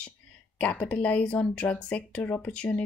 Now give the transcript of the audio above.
Capitalize on drug sector opportunities.